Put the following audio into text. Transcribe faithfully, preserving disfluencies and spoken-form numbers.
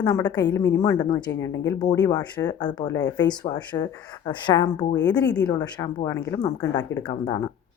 നമ്മുടെ കയ്യിൽ മിനിമം ഉണ്ടെന്ന് വെച്ച് കഴിഞ്ഞിട്ടുണ്ടെങ്കിൽ ബോഡി വാഷ്, അതുപോലെ face wash, shampoo, ഏത് രീതിയിലുള്ള ഷാമ്പു ആണെങ്കിലും നമുക്ക് ഉണ്ടാക്കിയെടുക്കാവുന്നതാണ്.